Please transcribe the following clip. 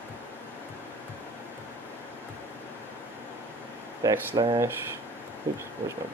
Backslash, oops, where's my